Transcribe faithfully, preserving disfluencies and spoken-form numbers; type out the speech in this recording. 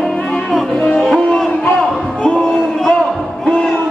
Bumbo, bumbo, bumbo.